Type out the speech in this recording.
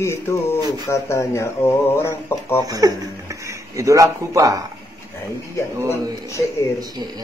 Itu katanya orang pekok. Itu lagu, Pak. Nah iya, itu kan syair. Syair.